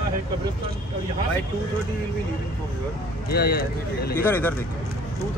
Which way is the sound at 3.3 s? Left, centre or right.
Left.